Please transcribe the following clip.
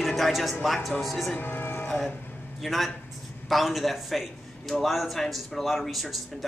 To digest lactose isn't, you're not bound to that fate. You know, a lot of the times it's been a lot of research that's been done.